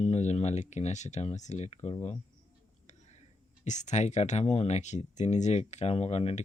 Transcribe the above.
অন্যজন মালিক কিনা সেটা আমরা সিলেক্ট করব। স্থায়ী কাঠামো নাকি তিনি যে কর্মকাণ্ডটি।